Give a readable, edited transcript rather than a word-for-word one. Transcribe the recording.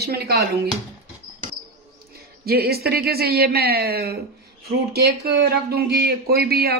में निकाल लूंगी। ये इस तरीके से ये मैं फ्रूट केक रख दूंगी। कोई भी आप।